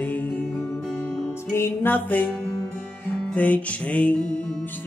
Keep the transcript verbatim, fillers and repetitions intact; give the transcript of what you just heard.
Things mean nothing, they change.